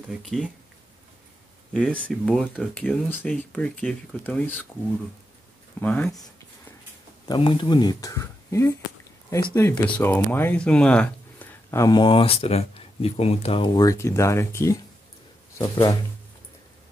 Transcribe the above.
Aqui. Esse boto aqui, eu não sei por que ficou tão escuro, mas tá muito bonito. E é isso daí, pessoal. Mais uma amostra de como tá o orquidário aqui. Só pra